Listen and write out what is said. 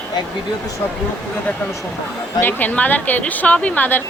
এক ভিডিওতে সবগুলো খুলে দেখানো সম্ভব না, তাই দেখেন মাদার কেয়ার, এগুলো সবই মাদার।